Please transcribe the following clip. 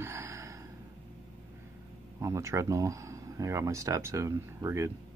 On the treadmill, I got my steps in, we're good.